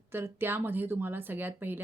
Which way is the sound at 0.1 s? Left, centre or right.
Right.